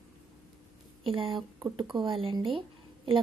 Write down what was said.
ఇలా కుట్టుకోవాలండి. ఇలా.